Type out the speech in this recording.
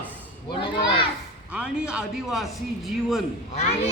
वनवास आणि आदिवासी जीवन. आणि.